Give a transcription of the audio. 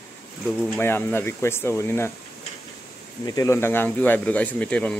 ꯑꯗꯨꯕꯨ ꯃꯌꯥꯝꯅ ꯔꯤꯀ꯭ꯋꯦꯁ ꯇꯧꯕꯅꯤꯅ ꯃꯩꯇꯩꯂꯣꯟꯗ ꯉꯥꯡꯕꯤꯌꯨ ꯍꯥꯏꯕꯗꯨꯒ ꯑꯩꯁꯨ ꯃꯩꯇꯩꯂꯣꯟ꯫